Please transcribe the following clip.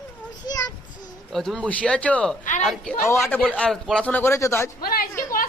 বসে আছি। ও, তুমি বসে আছো? আর ও আটা বল, আর পড়াশোনা করেছো তো আজ? বলো, আজকে।